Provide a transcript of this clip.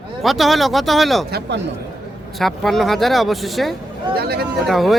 কত হলো? কত হলো? 56। 56,000-এ অবশেষে ওটা হয়ে।